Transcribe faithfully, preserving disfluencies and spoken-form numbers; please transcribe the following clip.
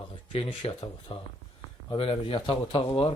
Geniş yataq otağı. Ha, belə bir yataq otağı var.